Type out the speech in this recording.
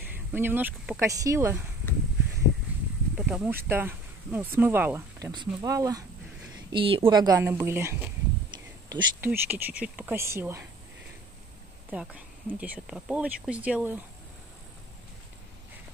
Но немножко покосила, потому что, ну, смывала, прям смывала. И ураганы были. Туечки чуть-чуть покосила. Так, здесь вот прополочку сделаю.